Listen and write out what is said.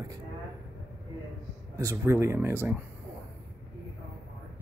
Is really amazing.